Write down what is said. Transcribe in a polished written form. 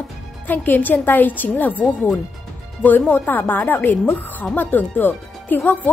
Thanh kiếm trên tay chính là vũ hồn. Với mô tả bá đạo đến mức khó mà tưởng tượng thì Hoắc Vũ.